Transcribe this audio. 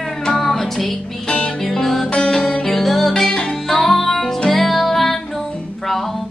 Mama, take me in your loving arms. Well, I know probably.